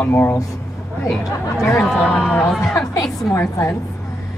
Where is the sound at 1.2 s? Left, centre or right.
Left.